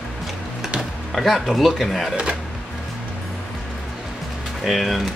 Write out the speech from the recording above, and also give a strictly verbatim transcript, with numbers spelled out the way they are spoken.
I got to looking at it, and